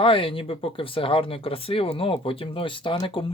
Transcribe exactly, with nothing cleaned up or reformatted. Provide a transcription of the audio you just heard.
ніби поки все гарно і красиво, ну потім, ну, стане комусь.